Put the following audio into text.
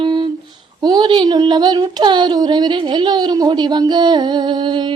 ஊரில் உள்ளவர் உற்றார் உறவினர் எல்லோரும் ஓடி வாங்க.